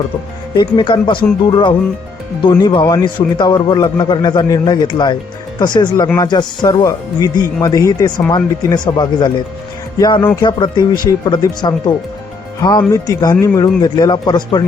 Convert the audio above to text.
करतो. एकमेकांपासून दूर राहून दोन्ही भावांनी सुनीताबरोबर लग्न करण्याचा निर्णय घेतला आहे. तसेच लग्नाच्या सर्व विधीमध्येही ते समान रीतीने सहभागी झाले आहेत. या अनोख्या प्रथेविषयी प्रदीप सांगतो, हा आम्ही तिघांनी मिळून घेतलेला परस्पर.